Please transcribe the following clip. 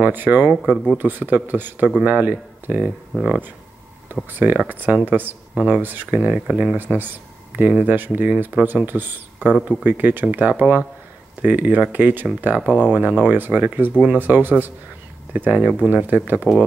Mačiau, kad būtų sutepta šita gumelė. Tai, žodžiu, toksai akcentas, manau, visiškai nereikalingas, nes 99% kartų, kai keičiam tepalą, tai yra keičiam tepalą, o ne naujas variklis būna sausas, tai ten jau būna ir taip tepaluota.